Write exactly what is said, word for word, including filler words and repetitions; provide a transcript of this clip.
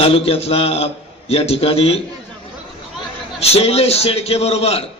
तालुक्यातला या ठिकाणी शैलेश शेळके बरोबर.